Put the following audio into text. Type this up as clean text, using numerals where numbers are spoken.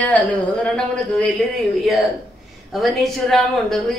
ఉయ్యాలో రణమునకు వెళ్ళిరి ఉయ్యాలు అవనీశురాముండు.